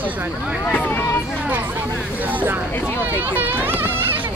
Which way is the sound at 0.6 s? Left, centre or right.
Left.